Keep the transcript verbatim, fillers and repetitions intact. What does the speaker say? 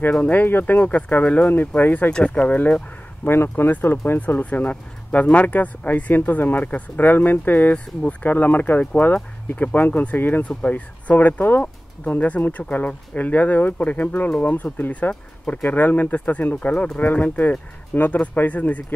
Dijeron, hey, yo tengo cascabeleo en mi país, hay cascabeleo. Bueno, con esto lo pueden solucionar. Las marcas, hay cientos de marcas. Realmente es buscar la marca adecuada y que puedan conseguir en su país. Sobre todo donde hace mucho calor. El día de hoy, por ejemplo, lo vamos a utilizar porque realmente está haciendo calor. Realmente en otros países ni siquiera